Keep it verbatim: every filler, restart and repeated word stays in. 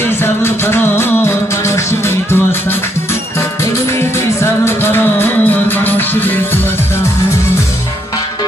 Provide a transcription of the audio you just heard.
صبر قرار من عاشق تو هستم، ای گلی بی صبر قرار من عاشق تو هستم.